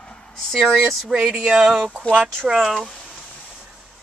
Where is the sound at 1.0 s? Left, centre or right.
Centre.